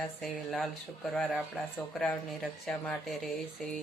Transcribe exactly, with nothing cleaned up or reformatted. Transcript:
છે. લાલ શુક્રવાર આપણા છોકરાઓની રક્ષા માટે રહે છે.